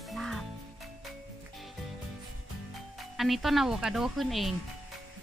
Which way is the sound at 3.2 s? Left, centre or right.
Centre.